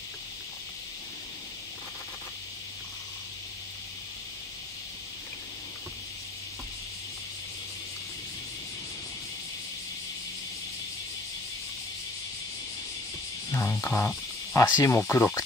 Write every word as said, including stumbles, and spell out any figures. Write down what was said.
なんか足も黒く。